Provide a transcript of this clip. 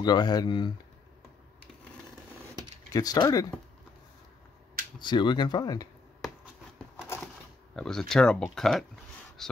Go ahead and get started. Let's see what we can find. That was a terrible cut. So